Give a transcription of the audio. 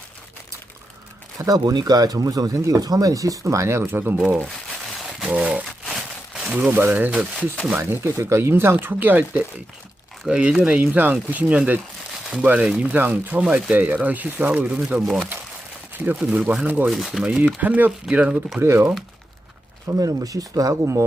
하다 보니까 전문성 생기고 처음에는 실수도 많이 하고 저도 뭐 물건 받아 해서 실수도 많이 했겠죠. 그러니까 임상 초기 할 때, 그러니까 예전에 임상 90년대 중반에 임상 처음 할 때 여러 가지 실수하고 이러면서 뭐 실력도 늘고 하는 거겠지만 이 판매업이라는 것도 그래요. 처음에는 뭐 실수도 하고 뭐.